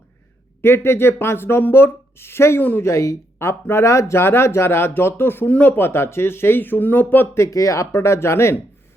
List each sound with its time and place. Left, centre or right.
0.6 s speech: left
2.6 s speech: left
2.8 s speech: left
7.3 s speech: left